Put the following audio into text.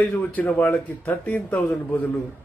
వచ్చిన వాళ్ళకి 13,000 బదులు.